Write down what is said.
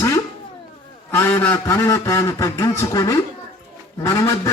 ఆయన తనను తాను తగ్గించుకొని మన మధ్య.